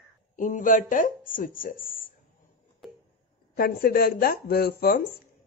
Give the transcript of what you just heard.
Inverter switches. Consider the waveforms.